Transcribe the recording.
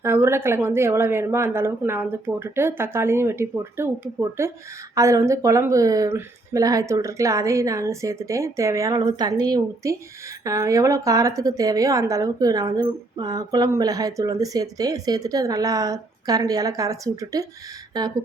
உருளைக்கிழங்கு வந்து எவ்வளோ வேணுமோ அந்த அளவுக்கு நான் வந்து போட்டுட்டு, தக்காளியும் வெட்டி போட்டுட்டு, உப்பு போட்டு, அதில் வந்து குழம்பு மிளகாய் தூள் இருக்குல்ல, அதையும் நான் சேர்த்துட்டேன். தேவையான அளவு தண்ணியும் ஊற்றி, எவ்வளோ காரத்துக்கு தேவையோ அந்த அளவுக்கு நான் வந்து குழம்பு மிளகாய் தூள் வந்து சேர்த்துட்டேன். சேர்த்துட்டு அதை நல்லா கரண்டியால் கரைச்சி விட்டுட்டு.